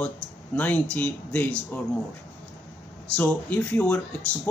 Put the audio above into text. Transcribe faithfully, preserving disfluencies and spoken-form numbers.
ninety days or more. So if you were exposed